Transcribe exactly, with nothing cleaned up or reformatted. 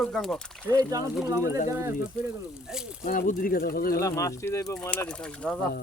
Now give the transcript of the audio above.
না না বুদ্ধি দিকে। মাছটি যাইব, ময়লা।